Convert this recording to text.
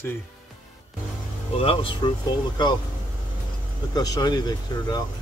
See. Well, that was fruitful. Look how shiny they turned out.